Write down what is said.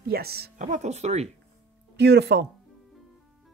Yes. How about those three? Beautiful.